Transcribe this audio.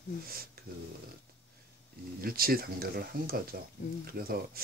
그 일치 단결을 한 거죠. 그래서.